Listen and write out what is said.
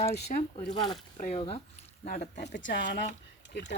ആവശ്യം ഒരു വളപ്രയോഗം നടത്താൻ. ഇപ്പം ചാണകം കിട്ടാൻ.